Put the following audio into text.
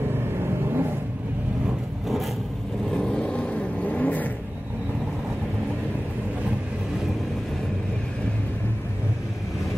(no speech)